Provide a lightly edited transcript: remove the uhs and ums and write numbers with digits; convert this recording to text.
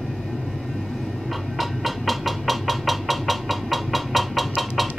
(no speech)